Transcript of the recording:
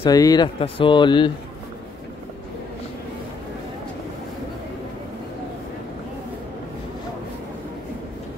A ir hasta Sol.